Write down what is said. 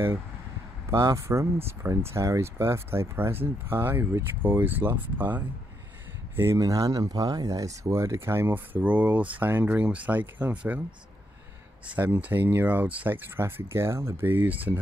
Bathrooms, Prince Harry's birthday present pie, Rich Boy's Loft pie, Human Hunting pie, that is the word that came off the Royal Sandringham Estate Killing Fields. 17-year-old sex trafficked girl abused and